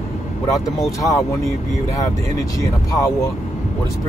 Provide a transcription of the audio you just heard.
Without the Most High, I wouldn't even be able to have the energy and the power or the